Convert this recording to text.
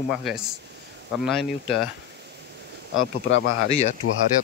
Rumah guys, karena ini udah beberapa hari ya, 2 hari.